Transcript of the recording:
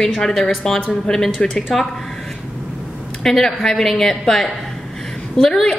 Screenshotted their response and put them into a TikTok. I ended up privating it, but literally